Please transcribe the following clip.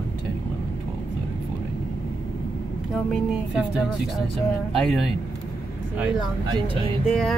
10, 11, 12, 13, 14, How many kangaroos 15, 16, 17, are there? 18. See, lounging 18. In there.